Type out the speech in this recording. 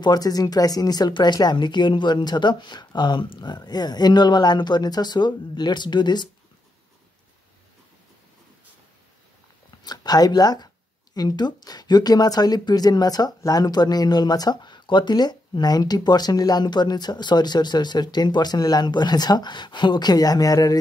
Purchasing price, initial प्राइसलाई हामीले के गर्नुपर्ने छ त? एनुअलमा लानुपर्ने छ। So let's do this. 5 lakh into यो केमा छ अहिले? प्रेजेन्टमा छ, लानुपर्ने एनुअलमा छ। कतिले? 90%ले लानुपर्ने छ, सरी, 10%ले लानुपर्ने छ। ओके, यहाँ।